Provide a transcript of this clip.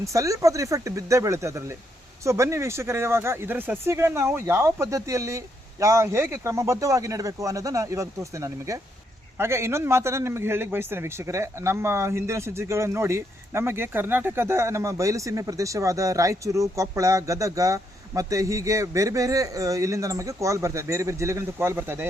ಸ್ವಲ್ಪ ಅದ್ರ ಇಫೆಕ್ಟ್ ಬಿದ್ದೇ ಬೀಳುತ್ತೆ ಅದರಲ್ಲಿ. ಸೊ ಬನ್ನಿ ವೀಕ್ಷಕರೇ, ಇವಾಗ ಇದರ ಸಸ್ಯಗಳನ್ನು ನಾವು ಯಾವ ಪದ್ಧತಿಯಲ್ಲಿ ಹೇಗೆ ಕ್ರಮಬದ್ಧವಾಗಿ ನೆಡಬೇಕು ಅನ್ನೋದನ್ನು ಇವಾಗ ತೋರಿಸ್ತೇನೆ ನಾನು ನಿಮಗೆ. ಹಾಗೆ ಇನ್ನೊಂದು ಮಾತನ್ನು ನಿಮಗೆ ಹೇಳಲಿಕ್ಕೆ ಬಯಸ್ತೇನೆ ವೀಕ್ಷಕರೇ. ನಮ್ಮ ಹಿಂದಿನ ಸಂಚಿಕೆಗಳನ್ನು ನೋಡಿ ನಮಗೆ ಕರ್ನಾಟಕದ ನಮ್ಮ ಬಯಲುಸೀಮೆ ಪ್ರದೇಶವಾದ ರಾಯಚೂರು, ಕೊಪ್ಪಳ, ಗದಗ ಮತ್ತು ಹೀಗೆ ಬೇರೆ ಬೇರೆ ಇಲ್ಲಿಂದ ನಮಗೆ ಕಾಲ್ ಬರ್ತಾ ಇದೆ, ಬೇರೆ ಬೇರೆ ಜಿಲ್ಲೆಗಳಿಂದ ಕಾಲ್ ಬರ್ತಾ ಇದೆ.